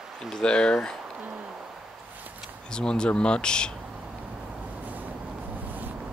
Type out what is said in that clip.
Into the air. These ones are much.